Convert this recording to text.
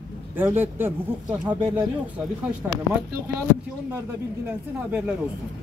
Devletten, hukuktan haberleri yoksa birkaç tane madde okuyalım ki onlar da bilgilensin, haberler olsun.